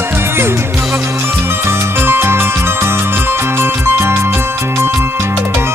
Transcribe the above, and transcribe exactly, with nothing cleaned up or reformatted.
Camino.